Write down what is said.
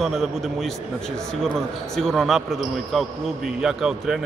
Da budemo isti. Znači, sigurno napredujemo i kao klub i ja kao trener.